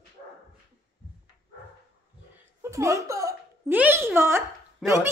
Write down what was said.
Ne? Mutfakta. Ne var? Ne var?